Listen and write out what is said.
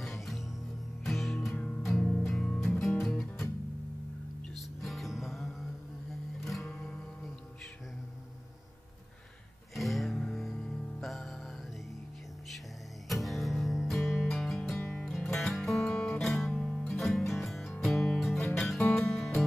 Just look at my nature. Everybody can change.